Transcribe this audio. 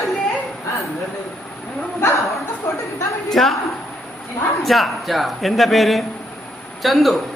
ച ച. എന്താ പേര്? ചന്തു.